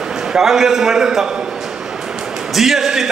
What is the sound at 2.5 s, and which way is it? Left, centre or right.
Speech, centre.